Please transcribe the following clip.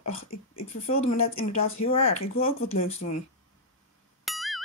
Ach, ik verveelde me net inderdaad heel erg. Ik wil ook wat leuks doen.